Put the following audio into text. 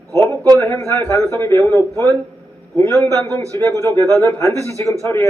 거부권을 행사할 가능성이 매우 높은 공영방송 지배구조 개선은 반드시 지금 처리해야.